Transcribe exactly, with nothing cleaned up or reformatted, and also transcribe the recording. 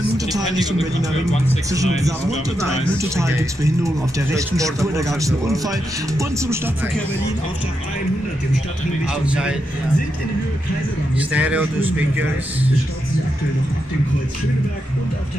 Nuthetal Richtung Berliner Ring. Zwischen Saarmund und Dreieck Nuthetal gibt es Behinderungen auf der rechten Spur, da gab es einen Unfall. Und zum Stadtverkehr Berlin auf der hundert, dem Stadtring Richtung Outside, sind in Höhe Kaiserdamm. Stereo, two speakers. Es staut sich aktuell noch ab dem Kreuz Schöneberg und auf der